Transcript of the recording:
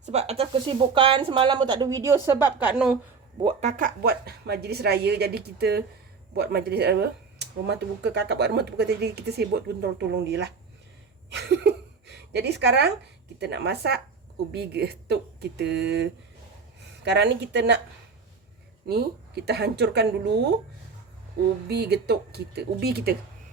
Sebab atas kesibukan semalam pun tak ada video sebab Kak Noh buat, kakak buat majlis raya. Jadi kita buat majlis apa? Rumah terbuka, kakak buat rumah terbuka, jadi kita sibuk tolong-tolong dia lah. Jadi sekarang kita nak masak ubi getuk kita. Sekarang ni kita nak ni kita hancurkan dulu ubi getuk kita, ubi kita.